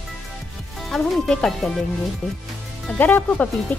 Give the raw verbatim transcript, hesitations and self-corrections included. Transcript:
अब हम इसे कट कर लेंगे। अगर आपको पपीते।